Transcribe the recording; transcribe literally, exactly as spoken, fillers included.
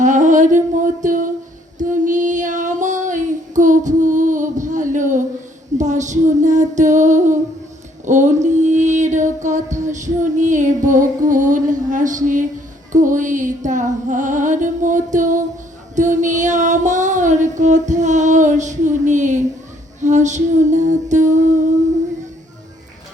আর মতো তুমি আমায় কভু ভালো বাসো না তো। অলির কথা শুনে বকুল হাসে, কই তাহার মতো তুমি আমার কথা শুনে হাসো না তো।